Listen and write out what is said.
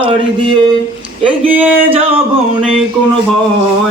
পাড়ি দিয়ে এগিয়ে যাব, নেই কোনো ভয়।